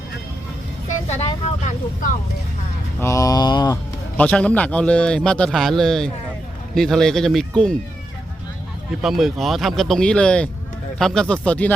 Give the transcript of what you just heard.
เส้นจะได้เท่ากันทุกกล่องเลยค่ะ อ๋อ ขอชั่งน้ำหนักเอาเลย มาตรฐานเลย นี่ทะเลก็จะมีกุ้ง มีปลาหมึก อ๋อทำกันตรงนี้เลยทำกันสดๆที่หน้า